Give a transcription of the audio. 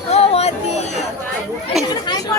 ও।